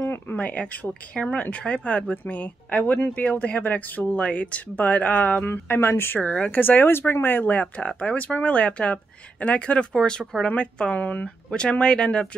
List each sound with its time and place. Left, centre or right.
0.0 s a sound: left
0.4 s speech: left
6.2 s speech: centre
6.5 s speech: left; by 12.3 s centre